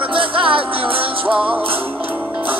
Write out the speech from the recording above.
Think I do this wrong.